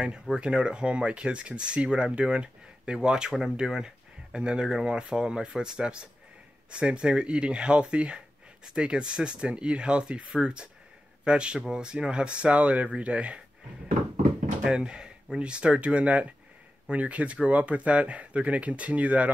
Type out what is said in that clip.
Working out at home, my kids can see what I'm doing, they watch what I'm doing, and then they're going to want to follow my footsteps. Same thing with eating healthy. Stay consistent, eat healthy fruits, vegetables, have salad every day. And when you start doing that, when your kids grow up with that, they're going to continue that.